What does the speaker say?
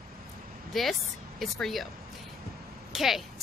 This is for you. Okay.